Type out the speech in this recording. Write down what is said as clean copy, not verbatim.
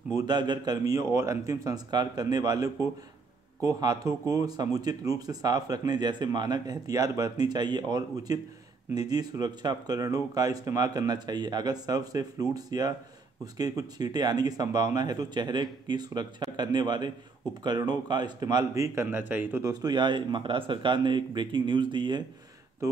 मुर्दाघर कर्मियों और अंतिम संस्कार करने वालों को हाथों को समुचित रूप से साफ रखने जैसे मानक एहतियात बरतनी चाहिए और उचित निजी सुरक्षा उपकरणों का इस्तेमाल करना चाहिए। अगर शव से फ्लूइड्स या उसके कुछ छींटे आने की संभावना है तो चेहरे की सुरक्षा करने वाले उपकरणों का इस्तेमाल भी करना चाहिए। तो दोस्तों, यह महाराष्ट्र सरकार ने एक ब्रेकिंग न्यूज़ दी है। तो।